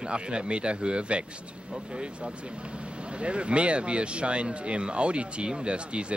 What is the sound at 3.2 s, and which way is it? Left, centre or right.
Speech, right.